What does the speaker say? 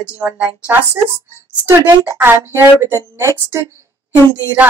Online classes. Student, I am here with the next Hindi.